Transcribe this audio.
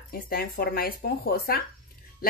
Está en forma esponjosa.